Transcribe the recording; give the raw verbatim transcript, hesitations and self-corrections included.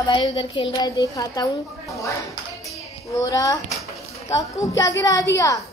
भाई उधर खेल रहा है, दिखाता हूँ। वो रहा। काकू क्या गिरा दिया?